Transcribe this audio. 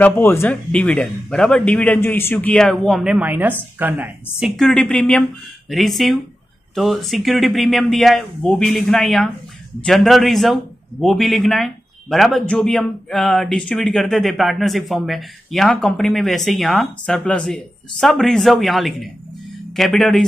Propose dividend, बराबर, dividend जो issue किया है वो हमने माइनस करना है। Security premium receive, तो सिक्योरिटी प्रीमियम दिया है वो भी लिखना है यहाँ। जनरल रिजर्व वो भी लिखना है, बराबर, जो भी हम डिस्ट्रीब्यूट करते थे पार्टनरशिप फर्म में, यहाँ कंपनी में वैसे यहाँ सरप्लस सब रिजर्व यहाँ लिखने हैं। कैपिटल।